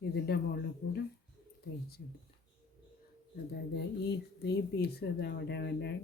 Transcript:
ഇതിന്റെ മുകളിൽ കൂടെ തയ്ച്ചെടുത്തു. അതായത് ഈ പീസ് അവിടെ.